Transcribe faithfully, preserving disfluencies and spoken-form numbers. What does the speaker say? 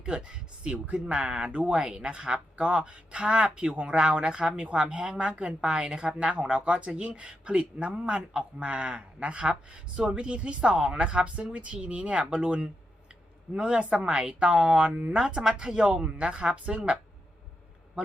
เกิดสิวขึ้นมาด้วยนะครับ ก็ถ้าผิวของเรานะครับมีความแห้งมากเกินไปนะครับ หน้าของเราก็จะยิ่งผลิตน้ำมันออกมานะครับ ส่วนวิธีที่สองนะครับ ซึ่งวิธีนี้เนี่ยบอลลูน เมื่อสมัยตอนน่าจะมัธยมนะครับ ซึ่งแบบ